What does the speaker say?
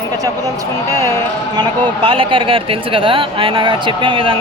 ఇంకా చెప్పదలుచుకుంటే మనకు పాలేకర్ గారు తెలుసు కదా, ఆయన చెప్పిన విధంగా.